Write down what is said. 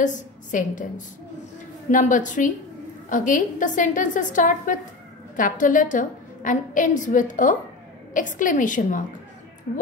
Sentence. Number 3, again the sentence start with capital letter and ends with a exclamation mark.